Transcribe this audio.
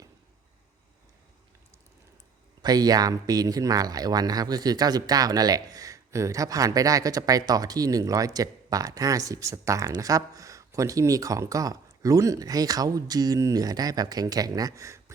พยายามปีนขึ้นมาหลายวันนะครับ ก็คือ 99 นั่นแหละ ถ้าผ่านไปได้ก็จะไปต่อที่ 107 บาท 50 สตางค์นะครับ คนที่มีของก็ลุ้นให้เขายืนเหนือได้แบบแข็งๆนะ